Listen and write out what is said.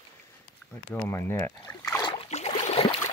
Let go of my net.